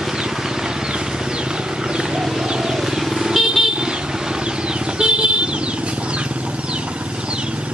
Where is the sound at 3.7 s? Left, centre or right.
Right.